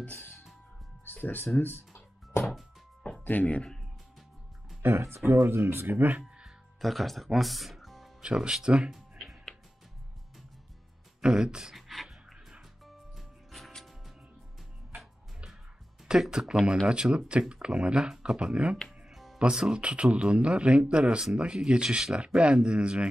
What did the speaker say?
İsterseniz deneyelim. Evet, gördüğünüz gibi takar takmaz çalıştı. Evet. Tek tıklamayla açılıp tek tıklamayla kapanıyor. Basılı tutulduğunda renkler arasındaki geçişler. Beğendiğiniz renk.